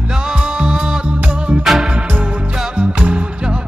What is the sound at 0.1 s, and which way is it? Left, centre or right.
Music, centre.